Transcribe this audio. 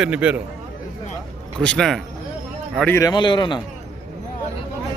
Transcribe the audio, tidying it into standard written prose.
నీ పేరు? కృష్ణ. అడిగిరేమో ఎవరన్నా?